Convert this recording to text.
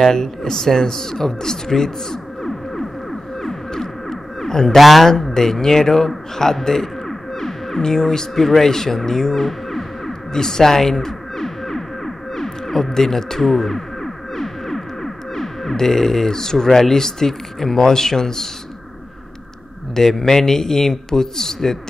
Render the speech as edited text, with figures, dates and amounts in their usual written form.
Essence of the streets. And then the Ñero had the new inspiration, new design of the nature, the surrealistic emotions, the many inputs that